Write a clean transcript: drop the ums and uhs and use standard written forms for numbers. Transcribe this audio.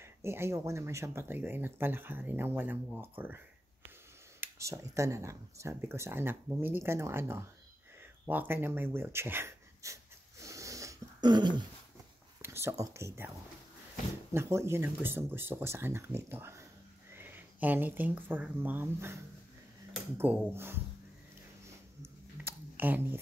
Eh, ayoko naman siyang patayuin at palakarin ng walang walker. So, ito na lang. Sabi ko sa anak, bumili ka ng ano, walker na may wheelchair. So, okay daw. Nako, yun ang gustong-gusto ko sa anak nito. Anything for her mom, go. Anything.